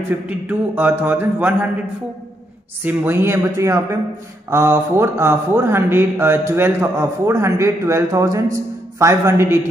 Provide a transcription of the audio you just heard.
52,104। Same वही है बच्चों यहाँ पे 412,580।